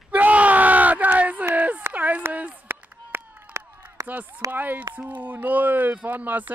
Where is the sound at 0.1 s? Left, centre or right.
Right.